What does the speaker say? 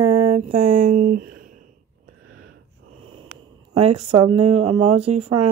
Thing, like some new emoji friends.